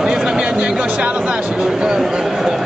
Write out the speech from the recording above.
Nézd meg, milyen gyenge a sálozás is.